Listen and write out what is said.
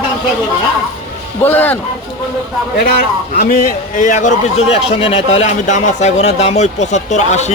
বলে দেন। এটা আমি এই 11 পিস যদি একসঙ্গে নেয় তাহলে আমি দাম আছে এখন দাম ওই 75 80।